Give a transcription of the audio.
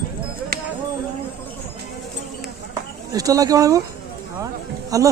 ಎಷ್ಟೆಲ್ಲ ಹಾಕ್ಯವಣ ಇವು? ಅಲ್ಲ.